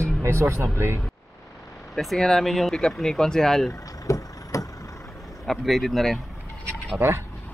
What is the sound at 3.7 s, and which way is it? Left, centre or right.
Vehicle, left.